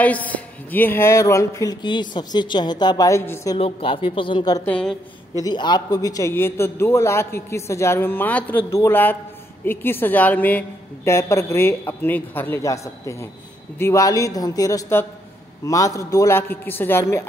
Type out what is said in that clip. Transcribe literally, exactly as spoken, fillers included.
Guys ये है royal Enfield की सबसे चहेता बाइक जिसे लोग काफ़ी पसंद करते हैं। यदि आपको भी चाहिए तो दो लाख इक्कीस हज़ार में, मात्र दो लाख इक्कीस हज़ार में डैपर ग्रे अपने घर ले जा सकते हैं। दिवाली धनतेरस तक मात्र दो लाख इक्कीस हज़ार में।